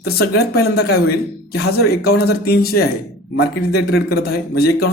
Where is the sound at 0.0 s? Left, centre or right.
Left.